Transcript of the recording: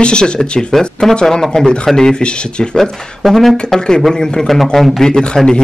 في شاشة التلفاز. كما ترون نقوم بإدخاله في شاشة التلفاز، وهناك الكيبل يمكنك أن نقوم بإدخاله.